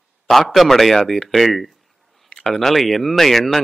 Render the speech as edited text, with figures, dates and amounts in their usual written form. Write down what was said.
தாக்கமடையாதீர்கள். அதனால என்ன எண்ணம்.